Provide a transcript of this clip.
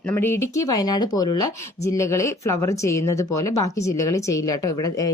നമ്മുടെ ഇടുക്കി, വയനാട് പോലുള്ള ജില്ലകളിൽ ഫ്ലവർ ചെയ്യുന്നത് പോലെ ബാക്കി ജില്ലകളിൽ ചെയ്യില്ല കേട്ടോ. ഇവിടെ.